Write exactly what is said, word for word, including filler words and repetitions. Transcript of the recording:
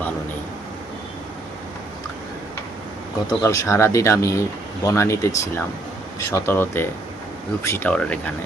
ভালো নেই। গতকাল সারাদিন আমি বনানীতে ছিলাম, সতেরোতে রূপসী টাওয়ারের এখানে।